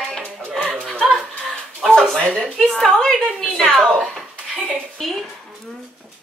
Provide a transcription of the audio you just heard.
Hello, hello, hello. What's up, Landon? He's taller than me You're so now. tall. Mm-hmm.